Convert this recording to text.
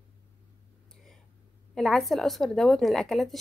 العدس الأصفر دوت من الأكلات.